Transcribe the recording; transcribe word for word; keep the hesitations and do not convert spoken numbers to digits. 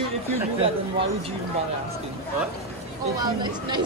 If you knew that, then why would you even bother asking? What? Oh wow, nice, nice.